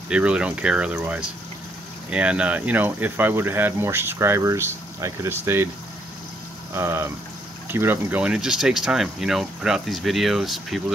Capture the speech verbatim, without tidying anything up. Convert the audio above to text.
They really don't care otherwise. And, uh, you know, if I would have had more subscribers, I could have stayed, um, keep it up and going. It just takes time, you know, put out these videos. People